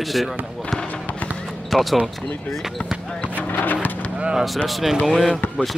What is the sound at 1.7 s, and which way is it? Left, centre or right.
Speech, centre.